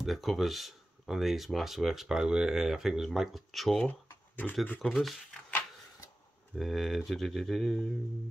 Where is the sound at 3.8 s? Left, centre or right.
Centre.